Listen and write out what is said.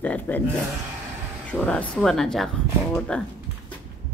Bence. Şurası sulanacak orada.